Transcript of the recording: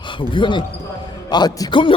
우연히 아 D컵.